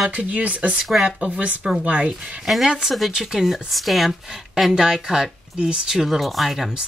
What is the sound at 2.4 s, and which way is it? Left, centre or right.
Speech, centre.